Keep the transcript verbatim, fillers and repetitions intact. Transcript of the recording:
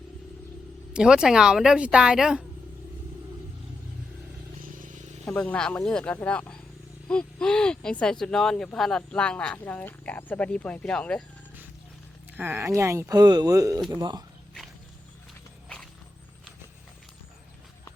อย่าโหดใส่เงามันเด้อสิตายเด้อ ให้เบิ่งหน้ามันยืดก่อนพี่น้อง ยังใส่สุดนอนอยู่พาหนัดล่างหน้าพี่น้องเอ้ยกราบสวัสดีพ่อแม่พี่น้องเด้อ หาใหญ่เพ้อเวอร์อยู่บ่